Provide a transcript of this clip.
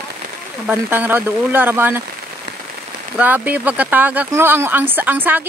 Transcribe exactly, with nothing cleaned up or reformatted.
Bantang raw duula ra ba na. Grabe pagkatagak no ang ang ang saging.